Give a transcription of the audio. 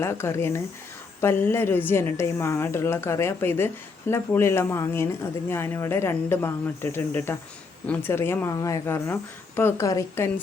കറിയാണ്. നല്ല രുചിയാണ് കേട്ടോ ഈ മാങ്ങ ഇട്ടുള്ള കറി. അപ്പോൾ ഇത് നല്ല പുളിയുള്ള മാങ്ങയാണ്. അത് ഞാനിവിടെ 2 മാങ്ങ ഇട്ടിട്ടുണ്ട് കേട്ടോ, ചെറിയ മാങ്ങ ആയ കാരണം. അപ്പോൾ കറിക്കനുസരിച്ച്.